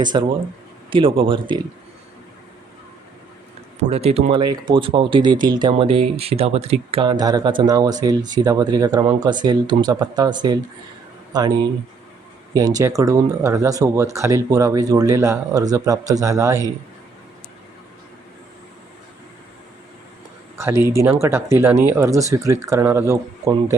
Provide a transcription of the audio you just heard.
सर्व ती लोकं भरतील. पुढं ते तुम्हाला एक पोचपावती देतील, त्यामध्ये शिधापत्रिका धारकाचं नाव असेल, शिधापत्रिका क्रमांक असेल, तुमचा पत्ता असेल आणि यांच्याकडून अर्जासोबत खालील पुरावे जोडलेला अर्ज प्राप्त झाला आहे. खाली दिनांक टाकतील आणि अर्ज स्वीकृत करणारा जो कोणत्या.